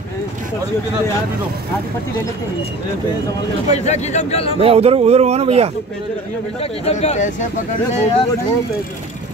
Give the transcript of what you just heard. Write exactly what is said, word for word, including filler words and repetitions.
भैया उधर उधर हुआ ना भैया। पैसे पकड़ ले यार।